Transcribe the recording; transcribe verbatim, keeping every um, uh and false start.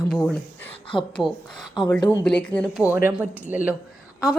പോവാണ്. അപ്പോൾ അവളുടെ മുമ്പിലേക്ക് ഇങ്ങനെ പോരാൻ പറ്റില്ലല്ലോ. അവൾ.